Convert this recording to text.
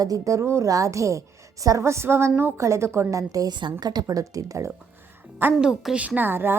ಇದ್ದರೂ ರಾಧೆ ಸರ್ವಸ್ವವನ್ನೂ ಕಳೆದುಕೊಂಡಂತೆ ಸಂಕಟಪಡುತ್ತಿದ್ದಳು. ಅಂದು ಕೃಷ್ಣ.